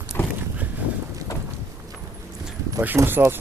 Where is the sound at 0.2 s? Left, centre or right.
Left.